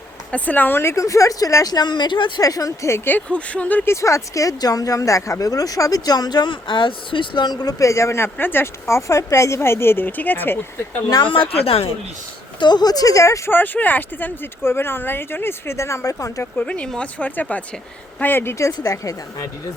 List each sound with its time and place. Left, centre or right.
0.3 s speech: left
1.7 s a woman's voice: left
2.9 s speech: left
3.2 s speech: centre
3.8 s speech: left
7.8 s speech: left
12.5 s speech: left
13.5 s speech: left
16.6 s speech: centre
18.7 s speech: left